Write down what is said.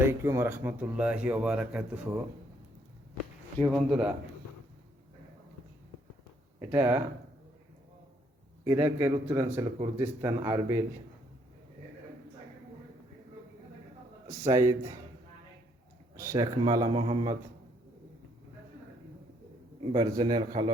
আলাইকুম রহমতুল্লাহি ওবারাকাতুহু। প্রিয় বন্ধুরা, এটা ইরাকের উত্তরাঞ্চলে কুর্দিস্তান আরবিল সাইদ শেখ মালা মোহাম্মদ বারজানের খালো।